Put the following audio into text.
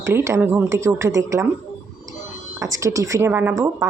আমি ঘুম থেকে উঠে দেখলাম আজকে টিফিনে বানাবো।